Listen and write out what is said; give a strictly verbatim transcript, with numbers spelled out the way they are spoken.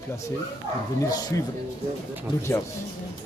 Placé pour venir suivre l'audience.